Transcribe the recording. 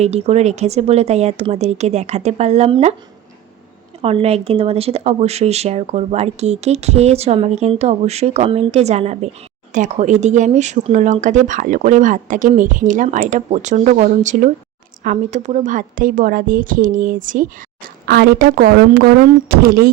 Ready করে রেখেছে বলে তাই আর তোমাদেরকে দেখাতে পারলাম না। অন্য একদিন তোমাদের সাথে অবশ্যই শেয়ার করব। আর কে কে খেয়েছো আমাকে কিন্তু অবশ্যই কমেন্টে জানাবে। দেখো এদিকে আমি শুকনো লঙ্কা দিয়ে ভালো করে ভাতটাকে মেখে নিলাম। আর এটা প্রচণ্ড গরম ছিল, আমি তো পুরো ভাতটাই বড়া দিয়ে খেয়ে নিয়েছি। আর এটা গরম গরম খেলেই।